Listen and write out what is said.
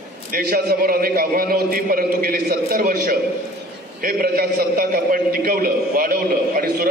देशासमोर अनेक आव्हानं होती, परंतु गेली 70 वर्ष हे प्रजासत्ताक आपण टिकवलं, वाढवलं आणि.